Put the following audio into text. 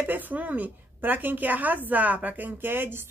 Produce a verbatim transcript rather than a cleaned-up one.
É perfume pra quem quer arrasar, pra quem quer destruir.